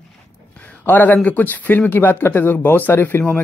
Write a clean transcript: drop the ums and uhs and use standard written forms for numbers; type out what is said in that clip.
और अगर इनके कुछ फिल्म की बात करते हैं तो बहुत सारी फिल्मों में।